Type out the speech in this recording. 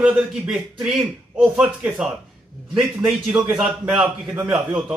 Brother की बेहतरीन offers के साथ, नित नई चीजों के साथ मैं आपकी खिदमत में हाजिर होता हूँ।